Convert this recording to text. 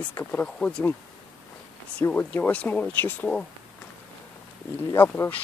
Близко проходим. Сегодня 8 число. Илья прошел.